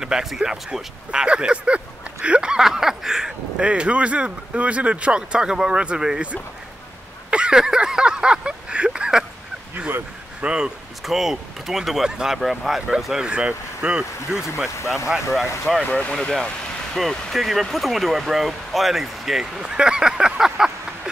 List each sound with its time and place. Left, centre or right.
0.0 s speech: centre
7.2 s a sound: centre
10.4 s speech: centre
11.1 s speech: centre
14.3 s speech: centre
14.8 s speech: left
15.9 s speech: left
16.2 s speech: centre